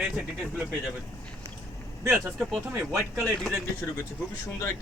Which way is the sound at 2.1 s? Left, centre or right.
Centre.